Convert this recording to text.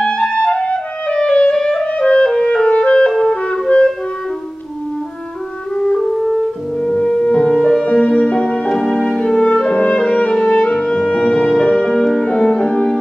(no speech)